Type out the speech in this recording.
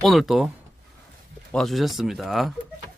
오늘 또 와주셨습니다.